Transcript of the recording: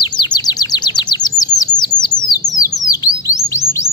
(no speech)